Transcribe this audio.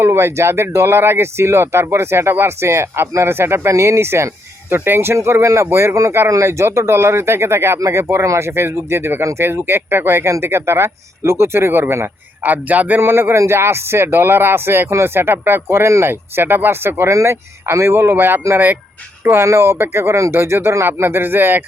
ভাই, যাদের ডলার আগে ছিল তারপরে সেট আপ আসছে, আপনারা সেট আপটা নিয়ে নিছেন, তো টেনশন করবেন না, বইয়ের কোনো কারণ নাই। যত ডলারই থাকে থাকে আপনাকে পরের মাসে ফেসবুক দিয়ে দেবে, কারণ ফেসবুক এক টাকা এখান থেকে তারা লুকোচুরি করবে না। আর যাদের মনে করেন যে আসছে ডলার আসে, এখনও সেট আপটা করেন নাই, সেট আপ আসছে করেন নাই, আমি বলবো ভাই আপনারা একটুখানি অপেক্ষা করেন, ধৈর্য ধরেন। আপনাদের যে এক